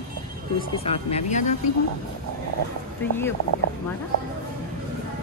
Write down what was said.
तो इसके साथ मैं भी आ जाती हूँ। तो ये हो गया हमारा।